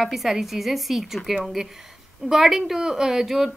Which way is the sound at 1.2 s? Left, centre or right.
Centre.